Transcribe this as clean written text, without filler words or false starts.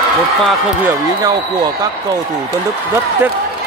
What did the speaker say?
Một pha không hiểu ý nhau của các cầu thủ Tân Đức, rất tiếc.